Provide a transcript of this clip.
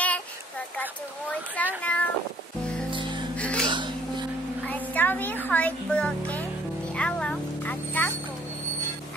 Welcome to my channel. I saw hard broken the alarm at.